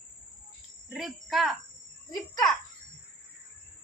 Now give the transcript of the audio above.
రిబ్కా. రిబ్కా.